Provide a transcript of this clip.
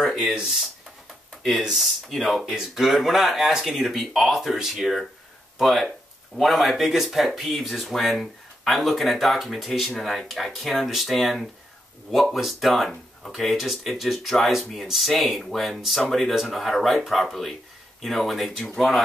Is, you know, is good. We're not asking you to be authors here, but one of my biggest pet peeves is when I'm looking at documentation and I can't understand what was done. Okay, it just drives me insane when somebody doesn't know how to write properly. You know, when they do run-on.